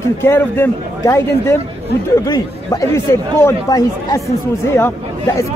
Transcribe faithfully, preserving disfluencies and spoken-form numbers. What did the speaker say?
Care of them, guiding them, we do agree. But if you say God by his essence was here, that is.